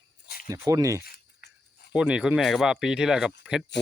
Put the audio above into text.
เนี่ยโพนนี่ โพนนี่คุณแม่ก็ว่าปีที่แล้วก็เห็ดป